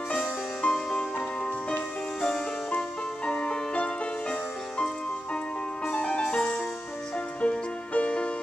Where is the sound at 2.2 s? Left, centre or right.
Centre.